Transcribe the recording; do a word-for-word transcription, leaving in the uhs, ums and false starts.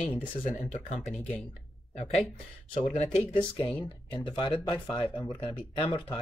This is an intercompany gain. Okay, so we're gonna take this gain and divide it by five, and we're gonna be amortizing.